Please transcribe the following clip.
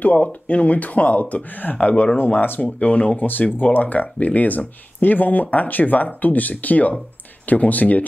Alto e no muito alto. Agora no máximo eu não consigo colocar, beleza? E vamos ativar tudo isso aqui, ó, que eu consegui.